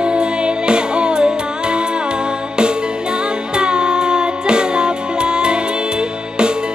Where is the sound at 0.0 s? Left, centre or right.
Right.